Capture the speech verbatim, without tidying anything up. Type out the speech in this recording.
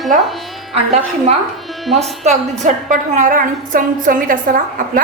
आपला अंडा खिमा मस्त अगदी झटपट होणारा आणि चमचमीत असा आपला.